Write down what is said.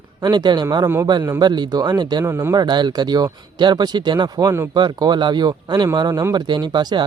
અને તેણે મારો મોબાઈલ નંબર લીધો અને તેનો નંબર ડાયલ કર્યો. ત્યાર પછી તેના ફોન ઉપર કોલ આવ્યો અને મારો નંબર તેની પાસે.